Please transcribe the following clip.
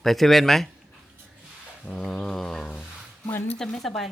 ไปเซเว่นไหม อ๋อ เหมือนจะไม่สบาย